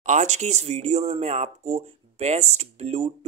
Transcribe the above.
आज की इस वीडियो में मैं आपको बेस्ट ब्लूटूथ।